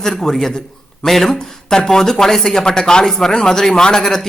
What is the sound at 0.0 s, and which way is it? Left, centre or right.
Speech, centre.